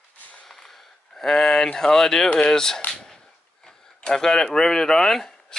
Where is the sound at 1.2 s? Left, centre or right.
Centre.